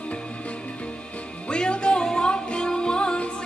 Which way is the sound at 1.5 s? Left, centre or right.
Left.